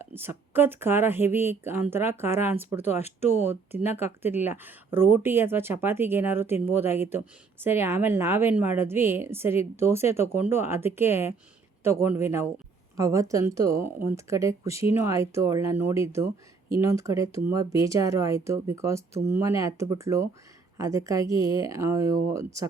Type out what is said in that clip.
ಸಖತ್ ಖಾರ, ಹೆವಿ ಒಂಥರ ಖಾರ ಅನಿಸ್ಬಿಡ್ತು. ಅಷ್ಟು ತಿನ್ನೋಕ್ಕಾಗ್ತಿರ್ಲಿಲ್ಲ. ರೋಟಿ ಅಥವಾ ಚಪಾತಿಗೆ ಏನಾದ್ರು ತಿನ್ಬೋದಾಗಿತ್ತು. ಸರಿ, ಆಮೇಲೆ ನಾವೇನು ಮಾಡಿದ್ವಿ, ಸರಿ ದೋಸೆ ತೊಗೊಂಡು ಅದಕ್ಕೆ ತೊಗೊಂಡ್ವಿ ನಾವು. ಅವತ್ತಂತೂ ಒಂದು ಕಡೆ ಖುಷಿನೂ ಆಯಿತು ಅವಳನ್ನ ನೋಡಿದ್ದು, ಇನ್ನೊಂದು ಕಡೆ ತುಂಬ ಬೇಜಾರು ಆಯಿತು. Because ತುಂಬಾ ಅತ್ತುಬಿಟ್ಲು. ಅದಕ್ಕಾಗಿ ಅಯ್ಯೋ.